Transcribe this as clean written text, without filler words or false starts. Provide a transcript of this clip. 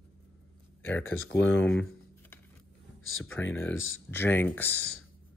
Erica's Gloom, Sabrina's Jinx,